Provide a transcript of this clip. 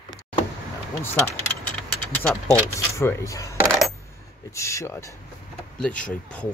Now, once that bolt's free, it should literally pull